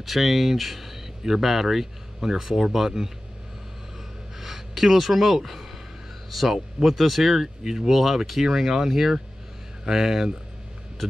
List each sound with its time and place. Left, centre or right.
0.0 s speech: centre
4.4 s speech: centre
7.6 s speech: centre
7.9 s speech: centre